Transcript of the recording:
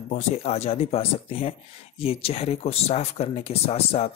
से आज़ादी पा सकते हैं। ये चेहरे को साफ़ करने के साथ साथ।